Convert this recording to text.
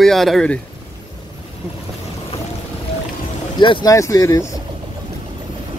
Yard already. Yes, nice ladies.